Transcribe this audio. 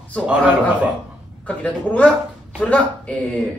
そう、 R アルファで。かけたところが、それが、